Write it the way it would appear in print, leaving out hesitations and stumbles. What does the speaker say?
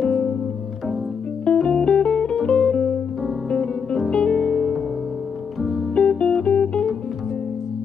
(no speech)